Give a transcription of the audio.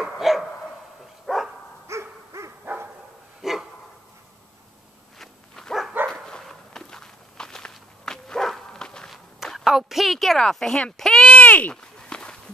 Oh, P, get off of him. P!